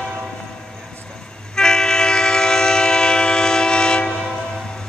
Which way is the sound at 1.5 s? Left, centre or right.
Centre.